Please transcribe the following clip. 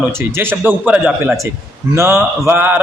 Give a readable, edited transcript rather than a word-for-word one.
છે, જે શબ્દ ઉપર જ આપેલા છે. ન વાર.